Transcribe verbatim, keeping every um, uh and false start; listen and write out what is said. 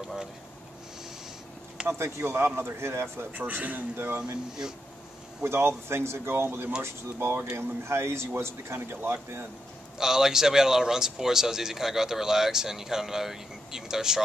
Behind you. I don't think you allowed another hit after that first inning, though. I mean, it, with all the things that go on with the emotions of the ball game, I mean, how easy was it to kind of get locked in? Uh, like you said, we had a lot of run support, so it was easy to kind of go out there, relax, and you kind of know you can you can throw strikes.